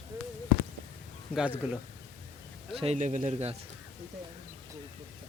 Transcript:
গাছগুলো সেই লেভেলের গাছ।